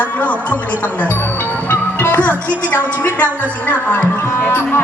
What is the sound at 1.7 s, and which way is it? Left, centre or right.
Music, left.